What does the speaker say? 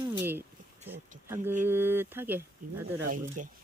향이 향긋하게 나더라고요.